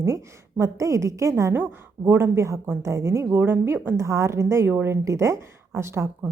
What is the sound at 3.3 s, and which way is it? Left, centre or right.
Speech, right.